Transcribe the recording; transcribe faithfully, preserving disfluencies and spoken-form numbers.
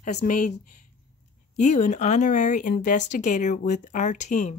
has made you an honorary investigator with our team.